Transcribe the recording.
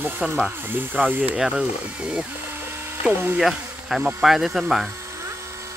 មុខសិនបាទ កាប៊ីនក្រោយវា error អូជុំយ៉ាថែមមកប៉ែទេសិនបាទ។